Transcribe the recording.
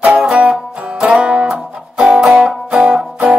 (no speech)